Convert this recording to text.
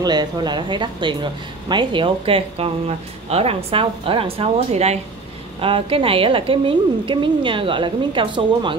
Lề thôi là đã thấy đắt tiền rồi. Máy thì ok, còn ở đằng sau thì đây, cái này là cái miếng gọi là cái miếng cao su á mọi.